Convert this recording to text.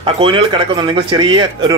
ആ കോയിനുകൾ കിടക്കുന്നുണ്ടെങ്കിൽ ചെറിയ ഒരു